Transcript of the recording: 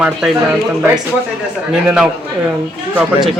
ಮಾಡ್ತಾ ಇಲ್ಲ ಅಂತಂದಾಗ ಸರ್, ನಿನ್ನೆ ನಾವು ಪ್ರಾಪರ್ ಚೆಕಿಂಗ್.